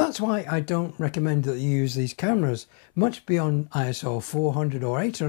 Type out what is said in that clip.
That's why I don't recommend that you use these cameras much beyond ISO 400 or 800.